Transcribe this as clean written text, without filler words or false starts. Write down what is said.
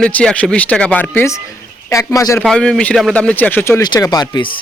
নিচ্ছি 120 টাকা per piece. এক মাসের ফার্মি মিশরি আমরা দাম নিচ্ছি 140 টাকা পার পিস।